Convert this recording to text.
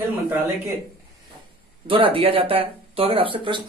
मंत्रालय के द्वारा दिया जाता है। तो अगर आपसे प्रश्न